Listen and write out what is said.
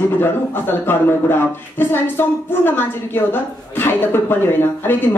जीवित रहनु असल कर्मको कुरा हो। त्यसैले हामी सम्पूर्ण मान्छेहरू के हो त, थाहै त कोही पनि होइन। हामी एक दिन।